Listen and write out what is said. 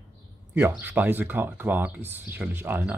Ja, Speisequark ist sicherlich allen